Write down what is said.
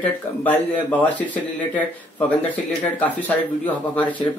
बवासीर से रिलेटेड, भगंदर से रिलेटेड काफी सारे वीडियो आप हमारे चैनल।